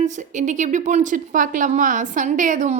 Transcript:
இன்றைக்கி எப்படி போணுச்சுன்னு பார்க்கலாமா? சண்டே அதுவும்.